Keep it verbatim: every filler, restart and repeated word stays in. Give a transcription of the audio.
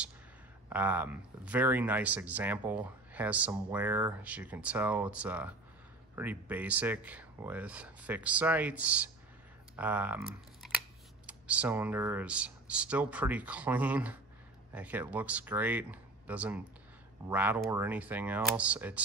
Um, very nice example. Has some wear, as you can tell. It's uh, pretty basic with fixed sights. Um, cylinder is still pretty clean. Like, it looks great. Doesn't rattle or anything else. It's